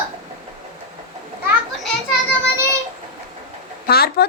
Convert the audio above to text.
దాక్కుంటే ఏం చేద్దామని? పారిపో.